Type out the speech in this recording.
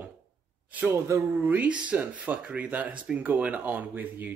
So the recent fuckery that has been going on with